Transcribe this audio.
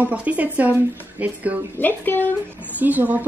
Remporter cette somme. Let's go. Let's go. Si je remporte